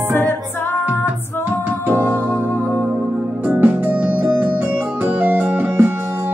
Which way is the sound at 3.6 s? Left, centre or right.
Right.